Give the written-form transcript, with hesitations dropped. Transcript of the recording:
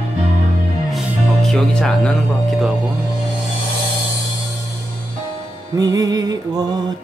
기억이 잘 안 나는 것 같기도 하고. 미워.